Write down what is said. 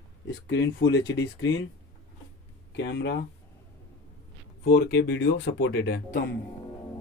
Screen full HD screen, camera 4K video supported है। तम।